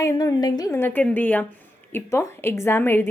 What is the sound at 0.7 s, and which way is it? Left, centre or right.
Speech, left.